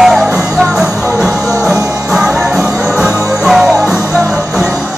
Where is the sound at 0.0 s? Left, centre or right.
Centre.